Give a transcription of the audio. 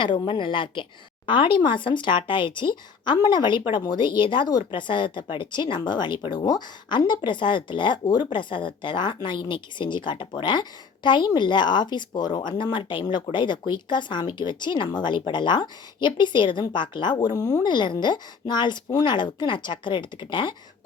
நான் ரொம்ப நல்லா இருக்கேன். ஆடி மாதம் ஸ்டார்ட் ஆயிடுச்சு. அம்மனை வழிபடும் போது ஏதாவது ஒரு பிரசாதத்தை படித்து நம்ம வழிபடுவோம். அந்த பிரசாதத்தில் ஒரு பிரசாதத்தை தான் நான் இன்றைக்கி செஞ்சு காட்ட போகிறேன். டைம் இல்லை, ஆஃபீஸ் போகிறோம், அந்த மாதிரி டைமில் கூட இதை குயிக்காக சாமிக்கு வச்சு நம்ம வழிபடலாம். எப்படி செய்கிறதுன்னு பார்க்கலாம். ஒரு 3லேருந்து 4 ஸ்பூன் அளவுக்கு நான் சர்க்கரை எடுத்துக்கிட்டேன்.